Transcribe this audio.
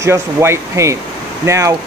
Just white paint. Now,